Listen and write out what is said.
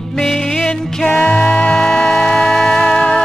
Me in Cal.